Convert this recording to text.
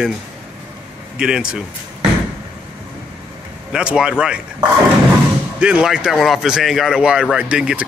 Get into. That's wide right. Didn't like that one off his hand, got it wide right, didn't get to